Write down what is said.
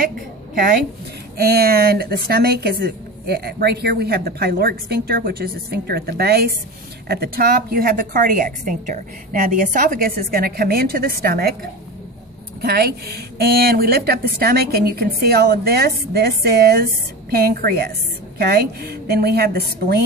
Okay, and the stomach is right here. We have the pyloric sphincter, which is a sphincter at the base. At the top, you have the cardiac sphincter. Now, the esophagus is going to come into the stomach, okay, and we lift up the stomach and you can see all of this. This is pancreas, okay? Then we have the spleen.